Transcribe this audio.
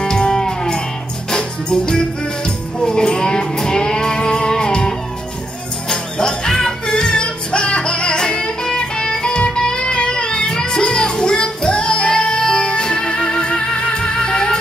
To the whipping post. Like I've been tied to the whipping.